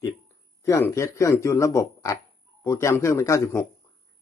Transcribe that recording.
ติดเครื่อง test เครื่องจูนระบบอัดโปรแกรมเครื่องเป็น 96